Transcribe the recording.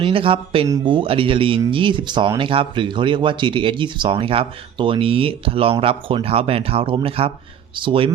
นี้นะครับเป็นบุ๊กอะดรีนาลีน 22 นะครับ หรือเขาเรียกว่า GTS 22 นะครับ ตัวนี้รองรับคนเท้าแบนเท้าล้มนะครับ สวย